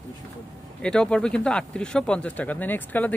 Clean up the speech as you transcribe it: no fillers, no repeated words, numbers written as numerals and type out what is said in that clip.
এটাও পড়বে কিন্তু 3850 টাকা। Next colour.